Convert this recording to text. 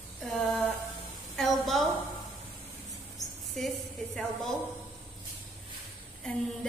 Elbow, his elbow, and.